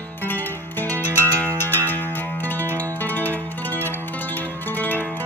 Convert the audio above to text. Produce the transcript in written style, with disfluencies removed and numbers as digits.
(no speech)